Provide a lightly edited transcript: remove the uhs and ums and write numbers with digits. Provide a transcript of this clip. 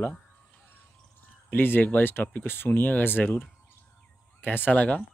Please एक बार इस topic को सुनिएगा ज़रूर, कैसा लगा।